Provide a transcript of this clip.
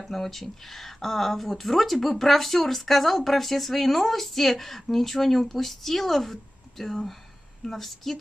Очень. Вот, вроде бы про все рассказала, про все свои новости, ничего не упустила. Вот, навскидку.